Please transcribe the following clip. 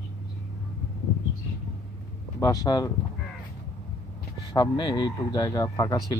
বাসার সামনে এইটুক জায়গা ফাঁকা ছিল।